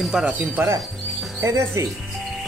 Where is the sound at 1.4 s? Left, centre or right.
Right.